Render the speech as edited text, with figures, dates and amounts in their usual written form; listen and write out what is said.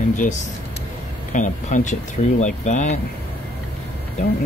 And just kind of punch it through like that. Don't